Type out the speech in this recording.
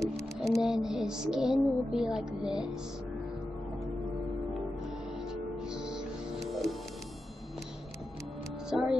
And then his skin will be like this. Sorry.